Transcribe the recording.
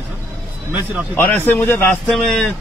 मैं सिर्फ आपसे और ऐसे मुझे रास्ते में।